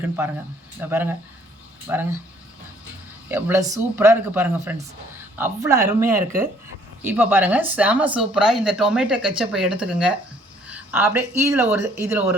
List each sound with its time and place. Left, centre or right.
0.8 s speech: centre
3.2 s speech: centre